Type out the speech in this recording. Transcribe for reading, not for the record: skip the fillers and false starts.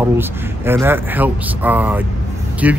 And that helps give